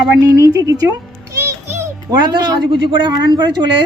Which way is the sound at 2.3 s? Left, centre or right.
Right.